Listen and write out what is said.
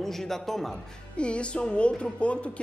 Longe da tomada. E isso é um outro ponto que